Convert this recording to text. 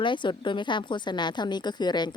ไลฟ์สดโดยไม่ข้ามโฆษณาเท่านี้ก็คือแรง